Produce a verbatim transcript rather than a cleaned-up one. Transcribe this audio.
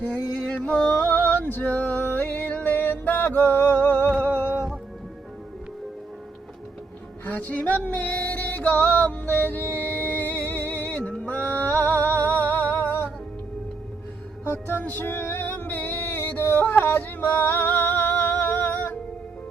제일 먼저 잃는다고. 하지만 미리 겁내지는 마. 어떤 준비도 하지 마.